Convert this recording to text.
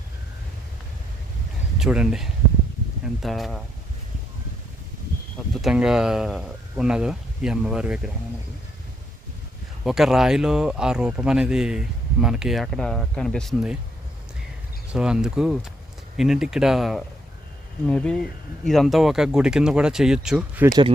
చూడండి ఎంత అద్భుతంగా ఉన్నదో ఈ అమ్మవారి విగ్రహం అనేది. ఒక రాయిలో ఆ రూపం అనేది మనకి అక్కడ కనిపిస్తుంది. సో అందుకు ఏంటంటే ఇక్కడ మేబీ ఇదంతా ఒక గుడి కింద కూడా చేయొచ్చు ఫ్యూచర్లో.